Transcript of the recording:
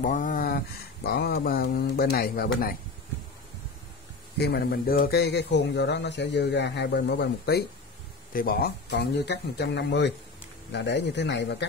Bỏ bên này và bên này. Khi mà mình đưa cái khuôn vô đó nó sẽ dư ra hai bên, mỗi bên một tí thì bỏ. Còn như cắt 150 là để như thế này và cắt.